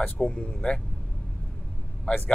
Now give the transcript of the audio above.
Mais comum, né? Mais